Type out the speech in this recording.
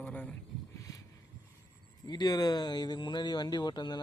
வராரு. வீடியோவில் இதுக்கு முன்னாடி வண்டி ஓட்டுனதுனால.